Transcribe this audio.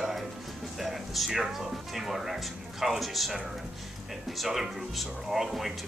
That the Sierra Club, the Clean Water Action Ecology Center, and these other groups are all going to